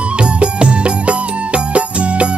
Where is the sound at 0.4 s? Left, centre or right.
Right.